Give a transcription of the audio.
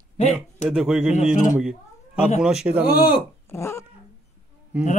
ये देखो, ये नींद में आप गुणा शेतान।